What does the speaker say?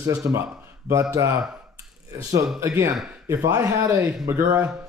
System up. But so again, if I had a Magura